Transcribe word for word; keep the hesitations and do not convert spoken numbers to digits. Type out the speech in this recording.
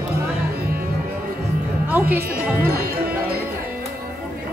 औँठी यस्तो देखाउनु न।